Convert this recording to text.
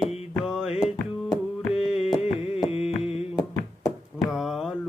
হৃদয় জুড়ে। ভালো।